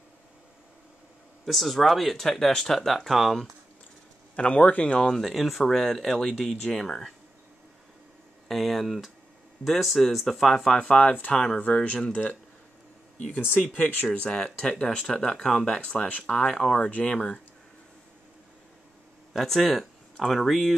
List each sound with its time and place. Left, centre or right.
1.4 s speech: centre
4.4 s speech: left
4.9 s speech: centre
5.2 s speech: centre
8.5 s speech: centre
10.8 s speech: left
13.4 s speech: left
14.2 s speech: centre
19.3 s speech: centre